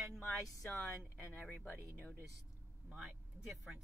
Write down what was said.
And my son and everybody noticed my difference.